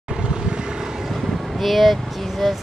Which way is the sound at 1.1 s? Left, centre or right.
Centre.